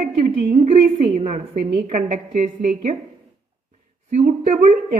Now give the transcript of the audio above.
Conductivity increase ചെയ്യുന്നതാണ്. Semi കണ്ടക്ടേഴ്സിലേക്ക് suitable.